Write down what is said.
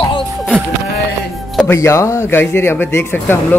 भैया गाइस यार यहाँ पे देख सकते हैं हम लोग।